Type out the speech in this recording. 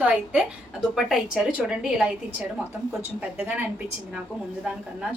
అయితే దుపట్టా ఇచ్చారు చూడండి, ఇలా అయితే ఇచ్చారు. మొత్తం కొంచెం పెద్దగానే అనిపించింది నాకు ముందు దానికన్నా.